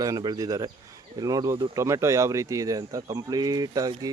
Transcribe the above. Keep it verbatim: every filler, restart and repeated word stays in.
ಬೆಳೆದಿದ್ದಾರೆ. ಇಲ್ಲಿ ನೋಡ್ಬೋದು ಟೊಮೆಟೊ ಯಾವ ರೀತಿ ಇದೆ ಅಂತ ಕಂಪ್ಲೀಟಾಗಿ.